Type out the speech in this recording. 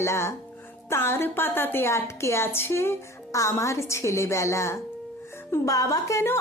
তার পাতাতে আটকে আছে আমার ছেলেবেলা। বাবা কেন?